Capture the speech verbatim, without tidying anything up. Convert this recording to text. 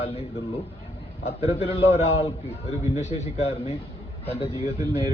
ഇതുള്ളൂ. അത്തരത്തിലുള്ള ഒരാൾക്ക്, ഒരു ഭിന്നശേഷിക്കാരന് തന്റെ ജീവിതത്തിൽ നേരിട്ട.